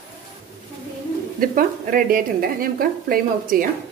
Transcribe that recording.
ഇതിപ്പോൾ റെഡി ആയിട്ടുണ്ട്. ഇനി നമുക്ക് ഫ്ലെയിം ഓഫ് ചെയ്യാം.